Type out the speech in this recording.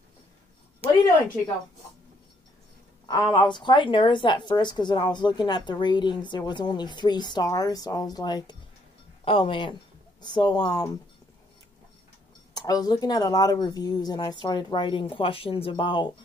What are you doing, Chico? I was quite nervous at first because when I was looking at the ratings, there was only 3 stars. So I was like, oh man. So, I was looking at a lot of reviews and I started writing questions about